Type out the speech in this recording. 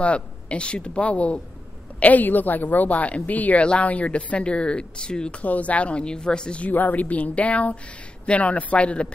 Up and shoot the ball. Well, A, you look like a robot, and B, you're allowing your defender to close out on you versus you already being down. Then on the flight of the